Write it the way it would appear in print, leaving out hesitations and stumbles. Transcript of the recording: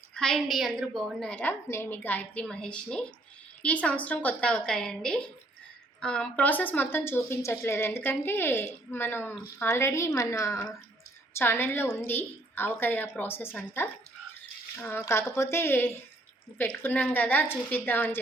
Hi అండి, అందరూ బాగున్నారా? నేను మీ గాయత్రి మహేష్ని. ఈ సంవత్సరం కొత్త ఆవకాయ అండి. ప్రాసెస్ మొత్తం చూపించట్లేదు, ఎందుకంటే మనం ఆల్రెడీ మన ఛానల్లో ఉంది ఆవకాయ ప్రాసెస్ అంతా. కాకపోతే పెట్టుకున్నాం కదా, చూపిద్దామని.